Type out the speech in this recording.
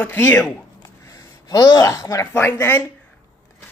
With you? Ugh, wanna fight then?